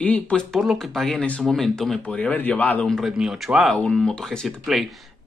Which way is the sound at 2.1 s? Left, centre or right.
Left.